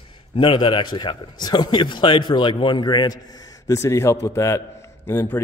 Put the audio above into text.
None of that actually happened. So we applied for like one grant. The city helped with that. And then pretty